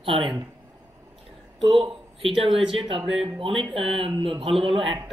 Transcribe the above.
RN। তো এইটা রয়েছে। তারপরে অনেক ভালো ভালো অ্যাক্টার।